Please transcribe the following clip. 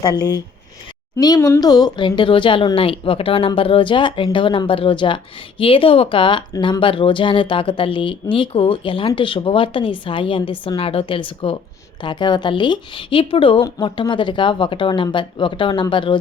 తల్లి. నీ ముందు రెండు రోజాలున్నాయి. ఒకటవ నంబర్ రోజా, రెండవ నంబర్ రోజా. ఏదో ఒక నంబర్ రోజాను తాకు తల్లి. నీకు ఎలాంటి శుభవార్త నీ సాయి అందిస్తున్నాడో తెలుసుకో. తాకావ తల్లి? ఇప్పుడు మొట్టమొదటిగా ఒకటవ నంబర్.